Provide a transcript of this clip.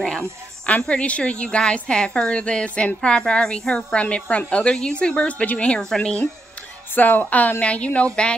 I'm pretty sure you guys have heard of this and probably already heard from it from other YouTubers, but you didn't hear it from me. So now you know back.